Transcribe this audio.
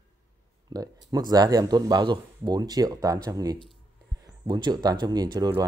Đấy, mức giá thì em Tuấn báo rồi, 4.800.000. 4.800.000 cho đôi loa.